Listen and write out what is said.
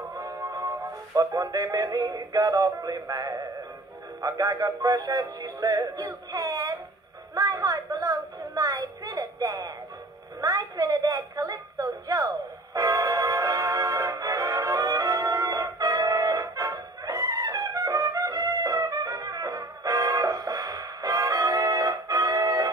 But one day Minnie got awfully mad. A guy got fresh and she said, "You cad, my heart belongs to my Trinidad. My Trinidad Calypso Joe."